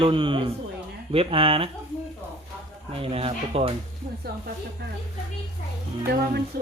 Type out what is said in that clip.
รุ่น สวยนะ เวฟอาร์นะ นี่นะครับทุกคน มือสองปรับสภาพ แต่ว่ามันส